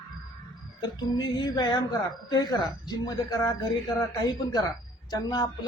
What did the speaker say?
तर तुम्हीही व्यायाम करा, कुठेही करा, जिममध्ये करा, घरी करा, काही पण करा. त्यांना आपलं.